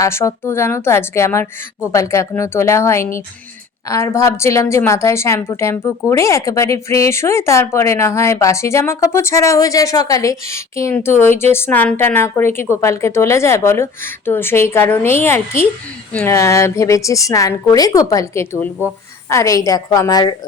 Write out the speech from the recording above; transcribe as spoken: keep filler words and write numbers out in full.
সত্ত্বেও জানো তো আজকে আমার গোপালকে এখনও তোলা হয়নি। আর ভাবছিলাম যে মাথায় শ্যাম্পু ট্যাম্পু করে একেবারে ফ্রেশ হয়ে তারপরে না হয় বাসি জামা কাপড় ছাড়া হয়ে যায় সকালে, কিন্তু ওই যে স্নানটা না করে কি গোপালকে তোলা যায় বলো? তো সেই কারণেই আর কি ভেবেছি স্নান করে গোপালকে তুলবো। আর এই দেখো আমার।